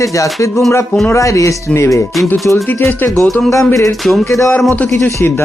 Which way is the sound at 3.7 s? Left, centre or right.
Left.